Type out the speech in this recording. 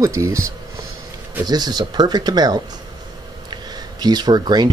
With these is this is a perfect amount to use for a grain.